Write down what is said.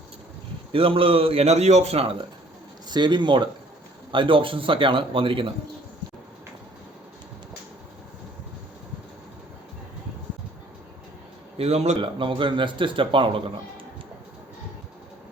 ഇത് നമ്മൾ energy ഓപ്ഷനാണിത്, saving mode, അതിന്റെ ഓപ്ഷൻസൊക്കെയാണ് വന്നിരിക്കുന്നത്. ഇത് നമ്മൾ നമുക്ക് നെക്സ്റ്റ് സ്റ്റെപ്പാണ് കൊടുക്കുന്നത്.